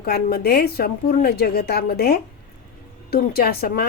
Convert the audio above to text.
लोकांमध्ये, संपूर्ण जगतामध्ये तुमच्या समान.